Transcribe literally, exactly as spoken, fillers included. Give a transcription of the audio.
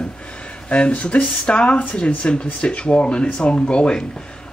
Um, so this started in Simply Stitch one and it's ongoing.